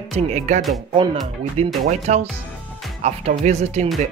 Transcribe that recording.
A guard of honor within the White House after visiting the